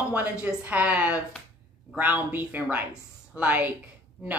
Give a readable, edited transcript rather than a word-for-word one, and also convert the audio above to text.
Want to just have ground beef and rice. Like, no.